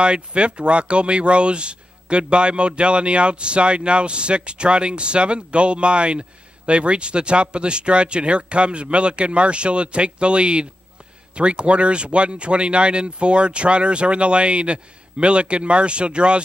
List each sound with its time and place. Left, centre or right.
0.0 s speech: right